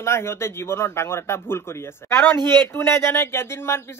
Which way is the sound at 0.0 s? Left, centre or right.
Left.